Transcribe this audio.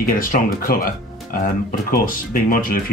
You get a stronger colour, but of course, being modular, if